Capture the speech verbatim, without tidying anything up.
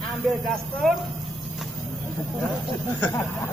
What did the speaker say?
Ambil daster.